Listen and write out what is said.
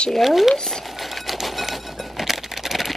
She goes.